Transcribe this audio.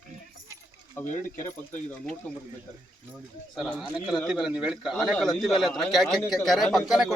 ಅವೆರಡು ಕೆರೆ ಪಕ್ಕದಾಗಿದಾವೆ, ನೋಡ್ಕೊಂಡ್ ಬರ್ಬೇಕಾರೆ. ಸರ್, ಆನೇಕಲ್ ಅತ್ತಿಬೆಲೆ ನೀವು ಹೇಳಿದ ಆನೇಕಲ್ ಅತ್ತಿಬೆಲೆ ಹತ್ರ ಕೆರೆ ಪಕ್ಕನೇ.